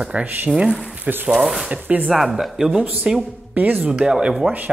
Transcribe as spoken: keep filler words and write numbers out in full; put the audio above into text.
A caixinha, pessoal, é pesada. Eu não sei o peso dela, eu vou achar.